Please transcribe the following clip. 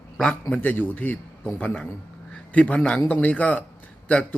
ปลั๊กมันจะอยู่ที่ตรงผนัง ที่ผนังตรงนี้ก็จะ